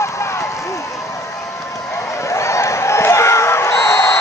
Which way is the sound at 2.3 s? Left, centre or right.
Left.